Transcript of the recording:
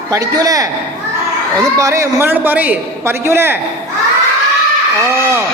പഠിക്കൂലേ? ഒന്ന് പറയും, ഉമ്മനോട് പറയ്, പഠിക്കൂലേ? ഓ.